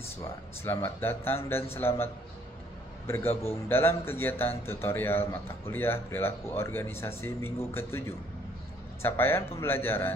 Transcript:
Siswa, selamat datang dan selamat bergabung dalam kegiatan tutorial mata kuliah Perilaku Organisasi Minggu ke-7. Capaian pembelajaran.